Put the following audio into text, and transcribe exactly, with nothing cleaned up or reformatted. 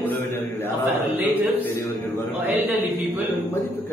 உறவினர்கள் Of our relatives பெரியவர்கள் or elderly people. மதிப்பு.